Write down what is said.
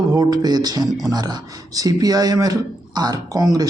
Vote পেয়েছেন ওনারা, সিপিআইএমের আর কংগ্রেস।